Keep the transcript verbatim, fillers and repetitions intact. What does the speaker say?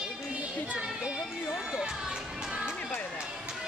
We're gonna get pizza and we don't have any hot dogs. Give me a bite of that.